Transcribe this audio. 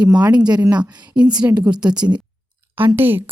Morning జరిగిన incident గుర్తొచ్చింది. అంటే.